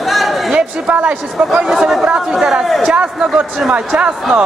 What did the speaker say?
Nie przypalaj się, spokojnie sobie pracuj teraz. Ciasno go trzymaj, ciasno.